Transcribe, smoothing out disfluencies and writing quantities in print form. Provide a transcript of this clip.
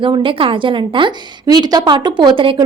ఉండే కాజాలంట. వీటితో పాటు పూతరేకులు.